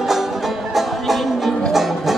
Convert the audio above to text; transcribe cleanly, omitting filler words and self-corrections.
(no speech)